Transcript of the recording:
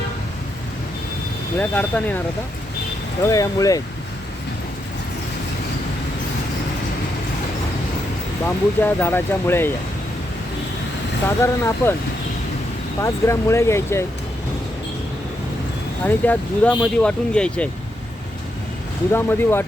मुळ्या काढता नाही येणार आता. बघा, या मुळ्या आहेत, बांबूच्या झाडाच्या मुळ्या या. साधारण आपण 5 ग्रॅम मुळ्या घ्यायच्या आहेत आणि त्या दुधामध्ये वाटून घ्यायच्या आहेत. दुधामध्ये.